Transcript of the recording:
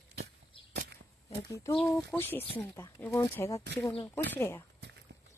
여기도 꽃이 있습니다. 이건 제가 키우는 꽃이에요.